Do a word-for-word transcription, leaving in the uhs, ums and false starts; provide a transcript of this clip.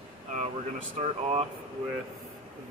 Uh, we're gonna start off with